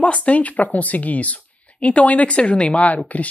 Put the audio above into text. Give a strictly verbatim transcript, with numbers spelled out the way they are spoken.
Bastante para conseguir isso. Então, ainda que seja o Neymar, o Cristiano,